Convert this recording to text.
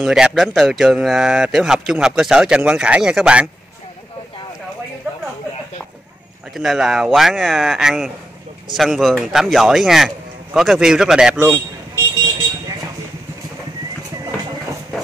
Người đẹp đến từ trường tiểu học trung học cơ sở Trần Quang Khải nha các bạn. Ở trên đây là quán ăn sân vườn Tám Giỏi nha, có cái view rất là đẹp luôn.